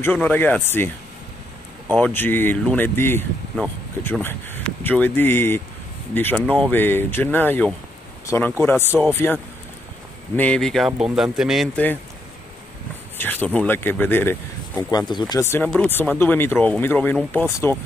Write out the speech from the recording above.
Buongiorno ragazzi, oggi lunedì, no, che giorno è? Giovedì 19 gennaio, sono ancora a Sofia, nevica abbondantemente, certo nulla a che vedere con quanto è successo in Abruzzo, ma dove mi trovo? Mi trovo in un posto